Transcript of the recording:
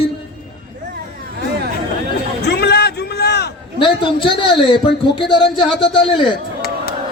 जुमला जुमला. नाही, तुमचे नाही आले, पण खोकेदारांच्या हातात आलेले आहेत.